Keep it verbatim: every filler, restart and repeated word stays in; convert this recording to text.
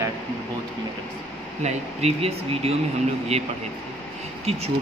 Both mirrors. Like previous video में हम लोग ये पढ़े थे कि जो।